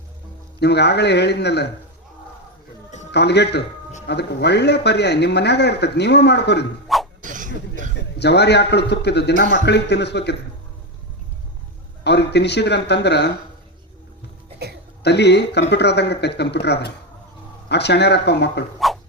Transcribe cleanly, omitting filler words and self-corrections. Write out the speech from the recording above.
ನಿಮ್ಗೆ ಆಗಲೇ ಹೇಳಿದ್ನಲ್ಲ ಕಾಲ್ಗೇಟ್, ಅದಕ್ಕೆ ಒಳ್ಳೆ ಪರ್ಯಾಯ ನಿಮ್ಮ ಮನ್ಯಾಗ ಇರ್ತೈತಿ, ನೀವೇ ಮಾಡ್ಕೊರಿ. ಜವಾರಿ ಆಕಳು ತುಪ್ಪಿದ್ದು ದಿನ ಮಕ್ಕಳಿಗೆ ತಿನ್ನಿಸ್ಬೇಕಿತ್ತು. ಅವ್ರಿಗೆ ತಿನ್ನಿಸಿದ್ರಂತಂದ್ರ ತಲಿ ಕಂಪ್ಯೂಟರ್ ಆದಂಗ ಆಕೈತಿ, ಕಂಪ್ಯೂಟರ್ ಆದಂಗ. ಅಟ್ ಶಾಣ್ಯಾರ ಆಕ್ಕಾವ ಮಕ್ಕಳು.